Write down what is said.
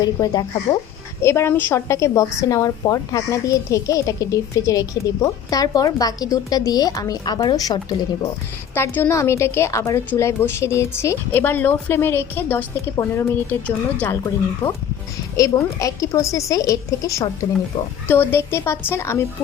তৈরি করে দেখাবো। এবার আমি সরটাকে বক্সে নেওয়ার পর ঢাকনা দিয়ে ঢেকে এটাকে ডিপ ফ্রিজে রেখে দিব। তারপর বাকি দুধটা দিয়ে আমি আবারও সর তুলে নিব। তার জন্য আমি এটাকে আবারও চুলায় বসিয়ে দিয়েছি। এবার লো ফ্লেমে রেখে 10 থেকে 15 মিনিটের জন্য জাল করে নিব এবং একই প্রসেসে এর থেকে সর তুলে নিব। তো দেখতে পাচ্ছেন আমি